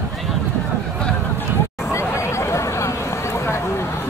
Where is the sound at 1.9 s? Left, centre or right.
Left.